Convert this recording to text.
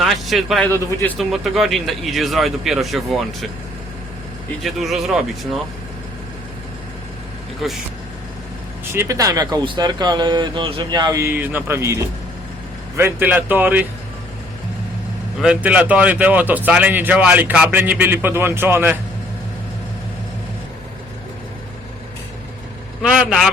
Prawie do 20 motogodzin idzie zrobić, dopiero się włączy. Idzie dużo zrobić, no. Jakoś się nie pytałem, jaka usterka, ale no, że miał i naprawili. Wentylatory. Wentylatory te oto wcale nie działali, kable nie byli podłączone. No.